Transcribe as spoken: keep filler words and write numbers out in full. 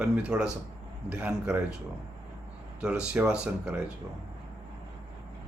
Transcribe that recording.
पण मी थोडासा ध्यान करायचो, थोडं शवासन करायचो.